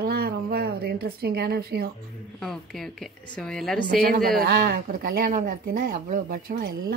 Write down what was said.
ரொம்ப ஒரு இன்ட்ரெஸ்டிங்கான விஷயம். Okay okay. So எல்லாரும் சேர்ந்து ஒரு கல்யாணம் நடத்தினா அவ்வளோ பட்சணம் எல்லாம்.